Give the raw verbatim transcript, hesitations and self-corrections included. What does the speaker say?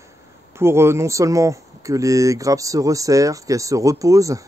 Pour euh, non seulement que les grappes se resserrent, qu'elles se reposent.